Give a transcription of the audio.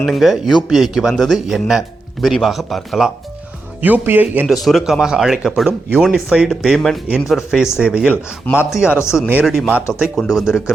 பண்ணுங்க. யூபிஐக்கு வந்தது என்ன? விரிவாக பார்க்கலாம். யூபிஐ என்று சுருக்கமாக அழைக்கப்படும் unified payment interface சேவையில் மத்திய அரசு நேரடி மாற்றத்தை கொண்டு வந்திருக்கிறது.